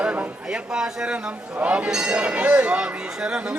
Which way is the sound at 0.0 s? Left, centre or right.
Right.